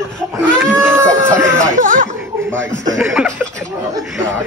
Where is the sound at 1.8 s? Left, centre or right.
Right.